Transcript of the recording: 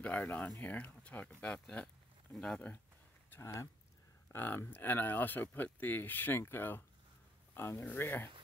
Guard on here. I'll talk about that another time. And I also put the Shinko on the rear.